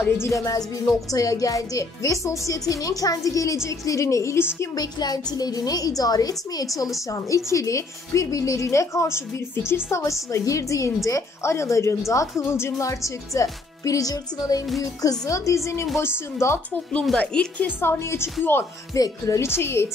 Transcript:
Edilemez bir noktaya geldi ve sosyetenin kendi geleceklerine ilişkin beklentilerini idare etmeye çalışan ikili birbirlerine karşı bir fikir savaşına girdiğinde aralarında kıvılcımlar çıktı. Bridgerton'ın en büyük kızı dizinin başında toplumda ilk kez sahneye çıkıyor ve kraliçeyi